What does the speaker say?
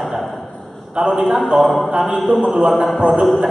Kalau di kantor, kami itu mengeluarkan produk.